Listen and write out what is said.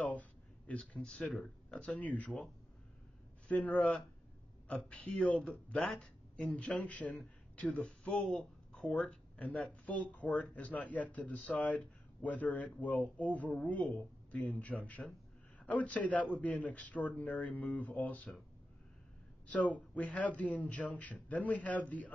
Is considered. That's unusual. FINRA appealed that injunction to the full court, and that full court has not yet to decide whether it will overrule the injunction. I would say that would be an extraordinary move also. So we have the injunction. Then we have the